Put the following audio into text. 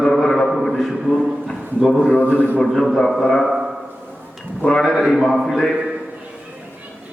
দরবারে লক্ষ কোটি শুকুর। গভীর রজনী পর্যন্ত আপনারা কোরআনের এই মাহফিলে।